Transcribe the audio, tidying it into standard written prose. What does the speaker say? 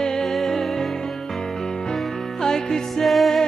I could say.